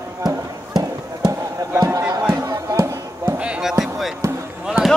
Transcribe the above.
Nganti boy.